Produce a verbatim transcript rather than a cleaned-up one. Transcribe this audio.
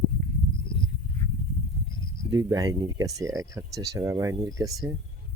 দুই বাহিনীর কাছে, এক হচ্ছে সেনাবাহিনীর কাছে।